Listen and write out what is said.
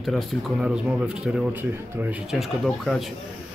Teraz tylko na rozmowę w cztery oczy, trochę się ciężko dopchać.